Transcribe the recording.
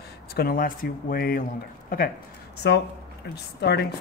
It's going to last you way longer. Okay, so starting